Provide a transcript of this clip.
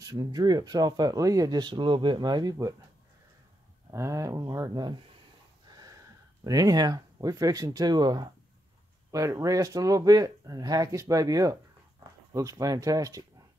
Some drips off that lid just a little bit maybe, but it won't hurt nothing. But anyhow, we're fixing to let it rest a little bit and hack this baby up. Looks fantastic.